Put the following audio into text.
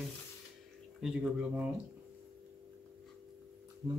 Ini juga belum mau.